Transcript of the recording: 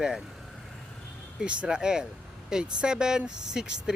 Israel, 8763.